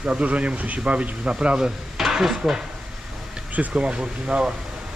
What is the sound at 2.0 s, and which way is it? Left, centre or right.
Speech, centre.